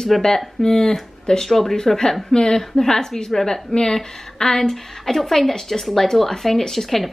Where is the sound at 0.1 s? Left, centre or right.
Centre.